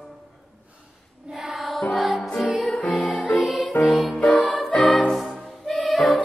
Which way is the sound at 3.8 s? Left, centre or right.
Left.